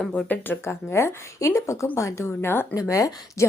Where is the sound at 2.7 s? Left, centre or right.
Left.